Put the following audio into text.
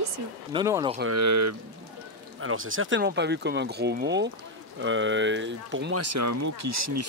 Non, non, alors c'est certainement pas vu comme un gros mot. Pour moi, c'est un mot qui signifie